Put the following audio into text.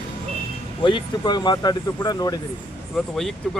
ವೈಯಕ್ತಿಕವಾಗಿ ಮಾತಾಡಿದ್ದು ಕೂಡ ನೋಡಿದಿರಿ. ಇವತ್ತು ವೈಯಕ್ತಿಕ.